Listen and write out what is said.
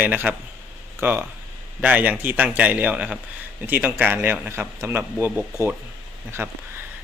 นะครับ ก็ได้อย่างที่ตั้งใจแล้วนะครับอย่างที่ต้องการแล้วนะครับสำหรับบัวบกโขดนะครับ